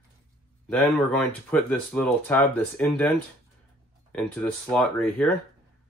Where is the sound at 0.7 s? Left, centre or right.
Centre.